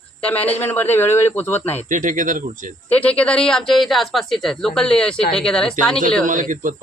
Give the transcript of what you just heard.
त्या मॅनेजमेंटमध्ये वेळोवेळी पोचवत नाहीत. ते ठेकेदार कुठचे आहेत? ते ठेकेदारी आमच्या इथे आसपासचेच आहेत, लोकल ठेकेदार आहेत, स्थानिक त्यांचं तुम्हाला कितपत?